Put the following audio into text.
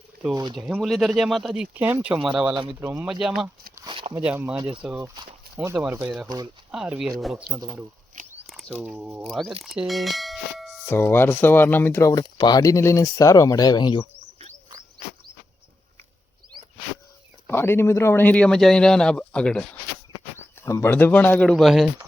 તો જય મુરલીધર, જય માતાજી. કેમ છો મારા વાલા મિત્રો? મજામાં મજામાં જશો. હું તમારો ભાઈ રાહુલ, RVR વ્લોગ્સમાં તમારું સ્વાગત છે. સવાર સવારના મિત્રો આપણે પાડીને લઈને સારવા માટે આવ્યા. અહીં જો પાડીને મિત્રો આપણે અહીં રહ્યા, મજા આવી રહ્યા ને આગળ પણ બળદ પણ આગળ ઊભા છે.